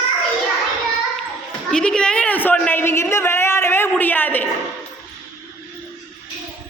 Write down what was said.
இதுக்கு தாங்க நான் சொன்னேன், இதுங்க இருந்து விளையாடவே முடியாது.